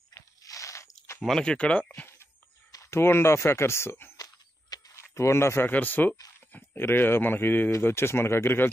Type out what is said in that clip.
మనకి ఇక్కడ 2.5 acres, 2.5 acres మనకి ఇది వచ్చేసి మనకి అగ్రికల్చర్.